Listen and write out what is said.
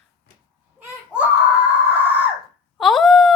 Oo!